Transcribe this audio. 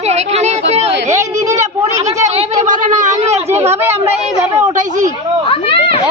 এই দিদিটা পড়ে গেছে, উঠতে পারে না। আমি যেভাবে আমরা এইভাবে উঠাইছি।